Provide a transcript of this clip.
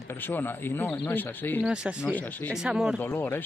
Persona, y no es así. No es así. No es así. Es amor. Dolor, es.